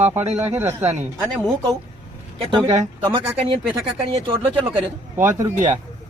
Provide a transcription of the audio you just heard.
ફાડી નાખી રસ્તાની. અને હું કહું કે તમે કે? કમા કાકાની અને પેથા કાકાની ચોટલો ચેટલો કર્યો હતો? 5 રૂપિયા.